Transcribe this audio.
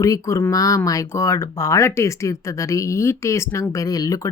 ಪೂರಿ ಕುರ್ಮಾ ಮೈ god, ಭಾಳ tasty ಇರ್ತದೆ ರೀ. ಈ ಟೇಸ್ಟ್ ನಂಗೆ ಬೇರೆ ಎಲ್ಲೂ ಕೂಡ.